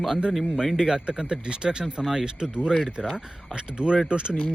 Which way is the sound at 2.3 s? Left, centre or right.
Right.